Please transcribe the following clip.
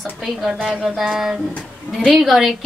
सबै गर्दा गर्दा धेरै गरेँ।